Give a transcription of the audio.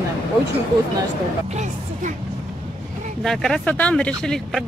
Очень вкусная штука. Красота. Да, красота. Мы решили.